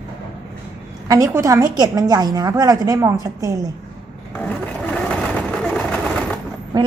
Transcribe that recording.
อันนี้ครูทำให้เกล็ดมันใหญ่นะ เพื่อเราจะได้มองชัดเจนเลย